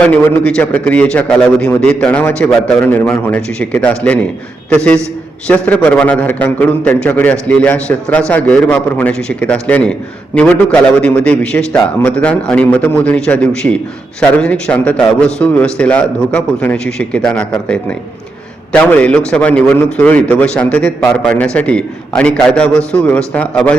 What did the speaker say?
निवडणुकीच्या प्रक्रियेच्या कालावधीमध्ये तणावाचे वातावरण निर्माण होण्याची शक्यता असल्याने, तसेच शस्त्र परवानाधारकांकडून त्यांच्याकडे असलेल्या शस्त्राचा गैरवापर होण्याची शक्यता असल्याने निवडणूक कालावधीमध्ये विशेषतः मतदान आणि मतमोजणीच्या दिवशी सार्वजनिक शांतता व सुव्यवस्थेला धोका पोहोचण्याची शक्यता नाकारता येत नाही. त्यामुळे लोकसभा निवडणूक सुरळीत व शांततेत पार पाडण्यासाठी आणि कायदा व सुव्यवस्था अबाधित.